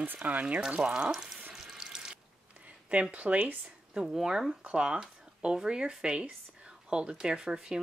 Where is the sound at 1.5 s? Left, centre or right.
Centre.